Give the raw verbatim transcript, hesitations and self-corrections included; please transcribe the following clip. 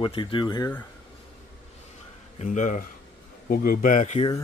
What they do here. And uh, we'll go back here.